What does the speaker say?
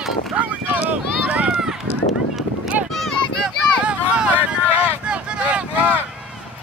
There we go.